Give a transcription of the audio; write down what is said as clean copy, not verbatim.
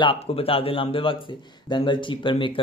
आपको बता दें लंबे वक्त से दंगल चीपर मेकर।